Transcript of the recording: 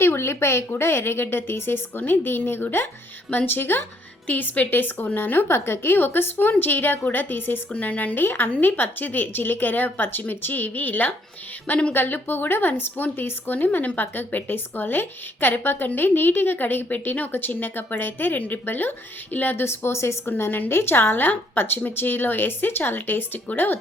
ఉల్లిపాయ కూడా ఎర్రగడ్డ తీసేసుకొని దీన్ని కూడా మంచిగా తీసి పెట్టేసుకున్నాను పక్కకి. ఒక స్పూన్ జీరా కూడా తీసేసుకున్నానండి. అన్ని పచ్చిది జీలకర్ర, పచ్చిమిర్చి ఇవి ఇలా మనం గల్లుప్పు కూడా 1 స్పూన్ తీసుకొని మనం పక్కకు పెట్టేసుకోవాలి. కరివేపాకండి నీట్గా కడిగి పెట్టిన ఒక చిన్న కప్పడైతే 2 రిబ్బలు ఇలా దుసిపోసేసుకున్నానండి. చాలా పచ్చిమిర్చిలో వేసి చాలా టేస్ట్ కూడా.